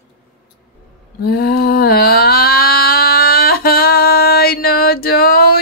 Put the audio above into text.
Ay, no,